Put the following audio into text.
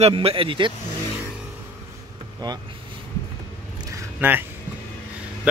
Gầm mẹ gì chết. Đó. Này.